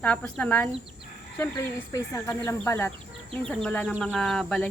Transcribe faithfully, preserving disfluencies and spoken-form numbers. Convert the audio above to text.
Tapos naman, syempre yung space ng kanilang balat, minsan wala ng mga balay.